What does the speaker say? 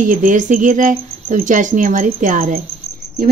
ये देर से गिर रहा है, तो चाशनी हमारी तैयार है। ये।